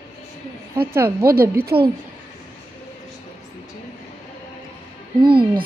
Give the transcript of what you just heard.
Это Бодо Битл. Ну,